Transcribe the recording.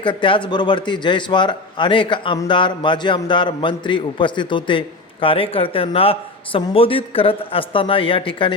त्याचबरोबर ती जयस्वार, अनेक आमदार, माजी आमदार, मंत्री उपस्थित होते. कार्यकर्त्यांना संबोधित करत असताना या ठिकाणी.